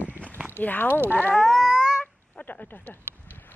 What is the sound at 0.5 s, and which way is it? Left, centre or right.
Speech, left.